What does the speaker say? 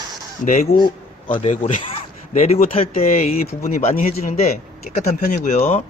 내고래. 내리고 탈 때 이 부분이 많이 해지는데 깨끗한 편이고요.